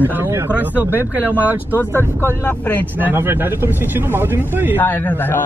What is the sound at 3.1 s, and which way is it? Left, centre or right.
Speech, right.